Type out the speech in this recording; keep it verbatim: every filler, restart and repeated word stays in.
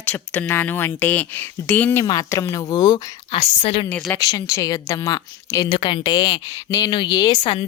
చెప్తున్నాను అంటే దీన్ని మాత్రం నువ్వు అస్సలు నిర్లక్ష్యం చేయొద్దమ్మా. ఎందుకంటే నేను ఏ సందే.